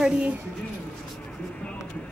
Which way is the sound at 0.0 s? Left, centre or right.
Centre.